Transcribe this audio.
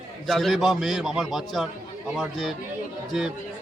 ছেলে বা মেয়ের, আমার বাচ্চার, আমার যে যে।